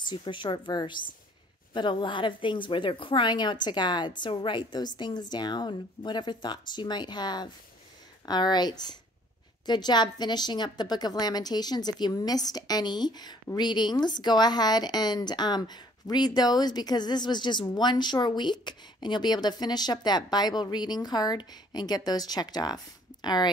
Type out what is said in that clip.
Super short verse, but a lot of things where they're crying out to God. So write those things down, whatever thoughts you might have. All right. Good job finishing up the book of Lamentations. If you missed any readings, go ahead and read those, because this was just one short week and you'll be able to finish up that Bible reading card and get those checked off. All right.